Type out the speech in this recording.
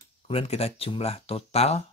Kemudian kita jumlah total.